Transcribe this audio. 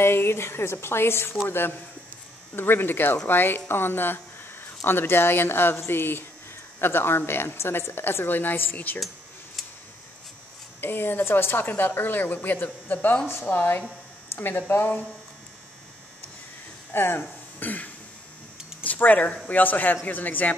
There's a place for the ribbon to go, right on the medallion of the armband. So that's a really nice feature. And as I was talking about earlier, we had the bone slide, I mean the bone spreader. We also have, here's an example.